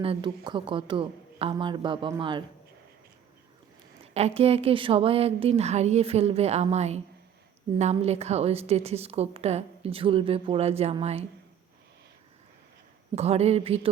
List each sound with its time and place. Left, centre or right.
0.0 s a woman's voice: centre
4.1 s a woman's voice: right
13.1 s a woman's voice: right